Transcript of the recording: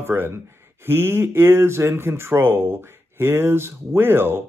He is in control. His will